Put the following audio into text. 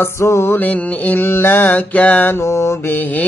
رسول إلا كانوا به.